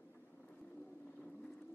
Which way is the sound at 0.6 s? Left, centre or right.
Left.